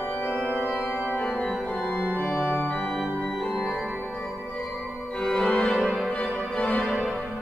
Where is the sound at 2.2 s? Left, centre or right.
Left.